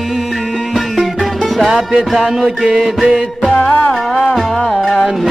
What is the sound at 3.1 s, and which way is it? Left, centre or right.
Music, right.